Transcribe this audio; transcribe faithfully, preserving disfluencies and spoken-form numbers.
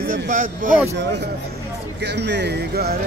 He's a bad boy, though. Get me, you got it.